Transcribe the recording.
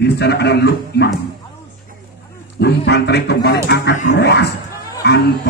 Di sana ada Lukman. Umpan tarik kembali angkat keras.